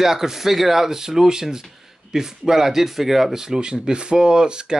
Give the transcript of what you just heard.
I could figure out the solutions. Well, I did figure out the solutions before